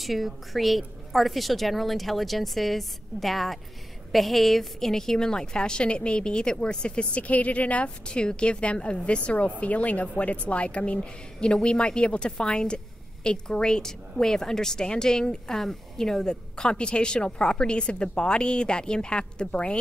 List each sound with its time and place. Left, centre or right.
0.0 s a woman's voice: centre; by 19.8 s left